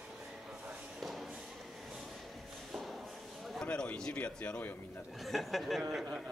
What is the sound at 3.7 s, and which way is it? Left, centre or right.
Speech, centre.